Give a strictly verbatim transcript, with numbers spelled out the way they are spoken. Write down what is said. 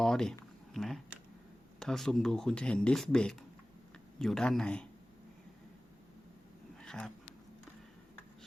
อดิเห็นไหม ถ้าซูมดูคุณจะเห็นดิสเบรก อยู่ด้านใน นะครับ